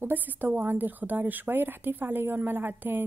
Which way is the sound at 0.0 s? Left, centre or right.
Right.